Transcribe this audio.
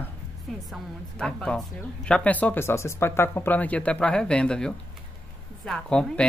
Sim, são muitos barbantes, viu? Já pensou, pessoal? Vocês podem estar comprando aqui até para revenda, viu? Exatamente.